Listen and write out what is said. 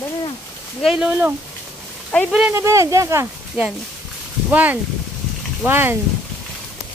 Dali na. Bigay lulong. Ay, Bren, Bren, diyan ka. Yan. One. One.